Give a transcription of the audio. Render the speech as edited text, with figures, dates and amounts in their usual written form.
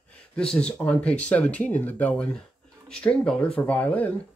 This is on page 17 in the Bellin String Builder for violin.